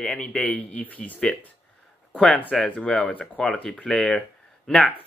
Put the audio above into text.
Any day if he's fit. Quansah as well is a quality player. Not